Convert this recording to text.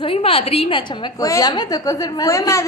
Soy madrina, chamacos. Ya me tocó ser madrina. Fue